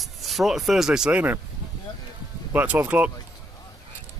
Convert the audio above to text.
Thursday today, isn't it? Yeah. About 12 o'clock.